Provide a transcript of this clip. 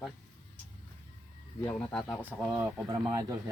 Hindi ako natatakot sa cobra mga idol.